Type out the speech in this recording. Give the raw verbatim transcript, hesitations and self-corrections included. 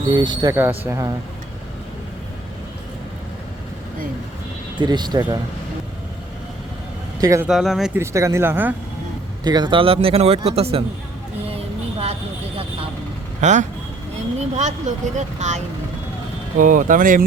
বিশ টাকা আছে, হ্যাঁ। এই। তিরিশ টাকা। ঠিক আছে, তাহলে আমি তিরিশ টাকা নিলাম। হ্যাঁ, ঠিক আছে, তাহলে আপনি এখানে ওয়েট করতেছেন? এমনি ভাত লোকেরা খাবে না। হ্যাঁ, এমনি ভাত লোকেরা খায়নি। ও, তার মানে এমনি।